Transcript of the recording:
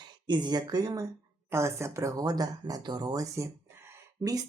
із якими сталася пригода на дорозі. Міст.